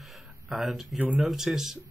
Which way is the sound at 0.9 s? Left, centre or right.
Right.